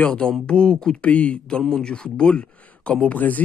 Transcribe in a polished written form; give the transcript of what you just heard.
Dans beaucoup de pays dans le monde du football, comme au Brésil.